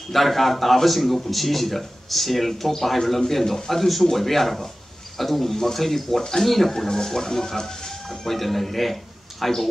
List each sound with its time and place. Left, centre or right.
0.1 s a man's voice: centre
6.7 s speech: centre
8.3 s a man's voice: centre